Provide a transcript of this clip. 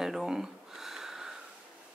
Meldung.